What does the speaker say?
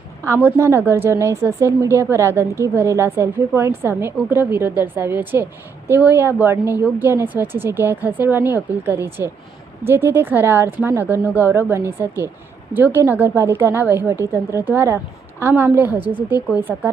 આમોદના નગરજનોએ social media પર આ ગંદકી ભરેલા સેલ્ફી પોઈન્ટ સામે ઉગ્ર વિરોધ દર્શાવ્યો છે. તેઓએ આ બોર્ડને યોગ્ય અને સ્વચ્છ જગ્યાએ ખસેડવાની અપીલ કરી છે, જેથી તે ખરા અર્થમાં નગરનું ગૌરવ બની શકે. જો કે નગરપાલિકાના વહીવટીતંત્ર દ્વારા આ મામલે હજુ સુધી કોઈ સકારાત્મક